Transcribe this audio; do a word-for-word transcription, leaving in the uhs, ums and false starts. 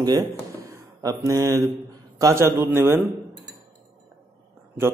আপনি কাঁচা দুধ নেবেন।